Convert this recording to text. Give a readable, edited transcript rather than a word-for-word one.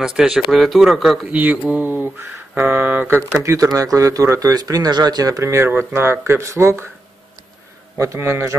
Настоящая клавиатура, как и как компьютерная клавиатура. То есть при нажатии, например, вот на Caps Lock, вот мы нажимаем.